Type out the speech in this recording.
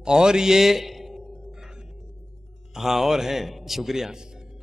और ये, हाँ और हैं, शुक्रिया।